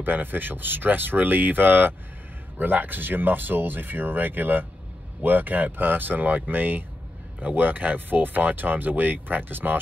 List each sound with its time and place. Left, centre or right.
0.0 s speech: right